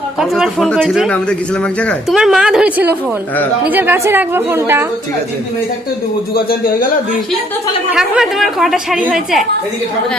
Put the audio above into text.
কতবার ফোন করেছে? ছিল না, আমি তো গেছিলাম এক জায়গায়। তোমার মা ধরেছিল ফোন, নিজের কাছে রাখবো ফোনটা। ঠিক আছে। ঠাকুমা, তোমার কটা শাড়ি হয়েছে?